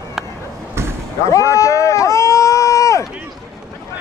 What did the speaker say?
Got bracket. Run!